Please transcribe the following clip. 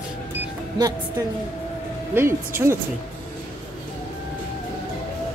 Next in Leeds, Trinity.